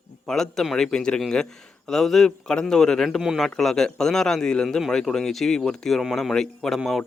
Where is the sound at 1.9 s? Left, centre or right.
Centre.